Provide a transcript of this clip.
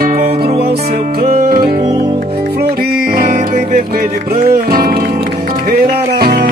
Encontro ao seu campo, florido em vermelho e branco.